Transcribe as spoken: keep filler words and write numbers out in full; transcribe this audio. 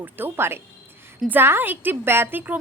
করতেও পারে, যা একটি ব্যতিক্রম।